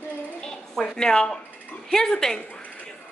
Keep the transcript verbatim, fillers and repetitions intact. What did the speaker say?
Wait, now, here's the thing.